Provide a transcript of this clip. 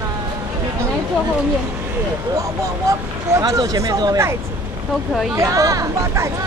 你来坐后面。我坐前面，坐后面。都可以啊。红包袋子。